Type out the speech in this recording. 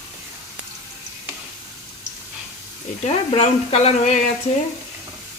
এটা brown colour হয়ে গেছে।